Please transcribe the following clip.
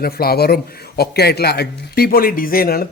ഫ്ലവറും ഒക്കെ ആയിട്ടുള്ള അടിപൊളി ഡിസൈനാണ്.